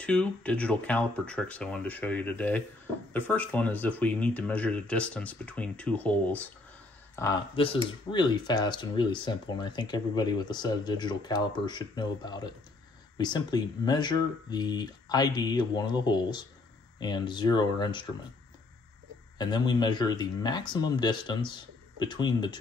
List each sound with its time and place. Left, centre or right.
0.0 s speech: centre
19.3 s speech: centre